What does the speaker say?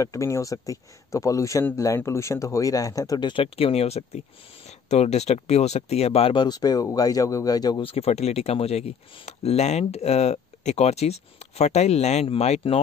भी नहीं हो सकती। तो pollution, land pollution तो हो ही रहा है ना, तो डिस्ट्रक्ट क्यों नहीं हो सकती? तो डिस्ट्रक्ट भी हो सकती है, बार बार उस पर उगाई जाओगे उगाई जाओगे, उसकी फर्टिलिटी कम हो जाएगी। लैंड, एक और चीज़, fertile land might not।